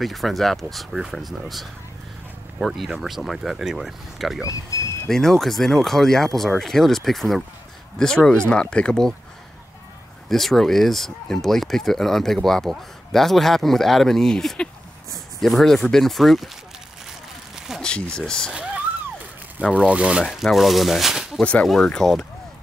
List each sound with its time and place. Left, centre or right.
0.0 s speech: centre
4.5 s speech: left
5.0 s speech: centre
10.3 s speech: centre
17.8 s speech: centre
19.9 s speech: centre
20.3 s speech: centre
21.4 s speech: centre
21.6 s speech: centre